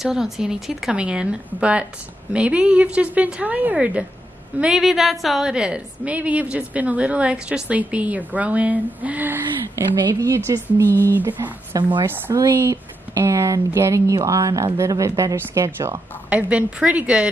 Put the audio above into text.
Still don't see any teeth coming in, but maybe you've just been tired. Maybe that's all it is. Maybe you've just been a little extra sleepy, you're growing, and maybe you just need some more sleep and getting you on a little bit better schedule. I've been pretty good.